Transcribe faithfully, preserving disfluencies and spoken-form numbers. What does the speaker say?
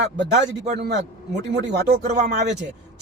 બધા જ ડિપાર્ટમેન્ટમાં મોટી મોટી વાતો કરવામાં આવે છે.